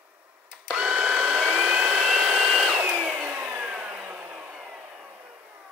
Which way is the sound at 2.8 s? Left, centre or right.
Right.